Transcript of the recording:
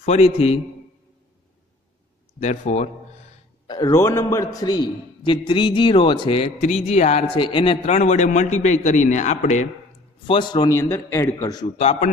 ફરીથી, therefore row number 3, જે ત્રીજી રો છે, ત્રીજી હાર છે, એને ત્રણ વડે મલ્ટીપ્લાય કરીને આપણે ફર્સ્ટ રોની અંદર એડ કરશું તો આપણને.